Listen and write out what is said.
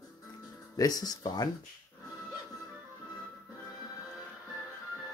This is fun.